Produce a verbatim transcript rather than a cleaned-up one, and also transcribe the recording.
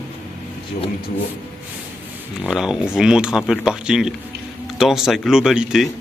Petit room tour. Voilà, on vous montre un peu le parking dans sa globalité.